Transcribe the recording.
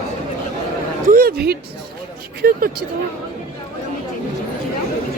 তুই ভিড় কি করছিস? তুই?